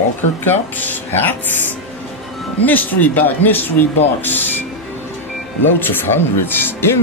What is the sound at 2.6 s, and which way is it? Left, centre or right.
Speech, left.